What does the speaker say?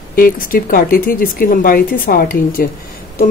एक स्ट्रिप काटी थी जिसकी लंबाई थी 60 इंच। तो।